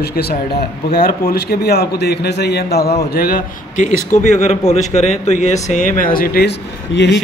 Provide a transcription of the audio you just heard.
के साइड है। बगैर पॉलिश के भी आपको देखने से ये अंदाज़ा हो जाएगा कि इसको भी अगर हम पॉलिश करें तो ये same as it is यही।